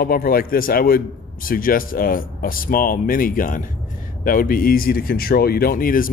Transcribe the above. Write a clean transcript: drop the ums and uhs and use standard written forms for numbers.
Bumper like this, I would suggest a small minigun. That would be easy to control. You don't need as